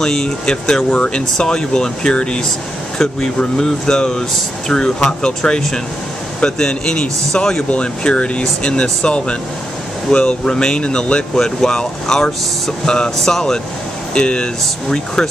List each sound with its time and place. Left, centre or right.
0.0 s speech: centre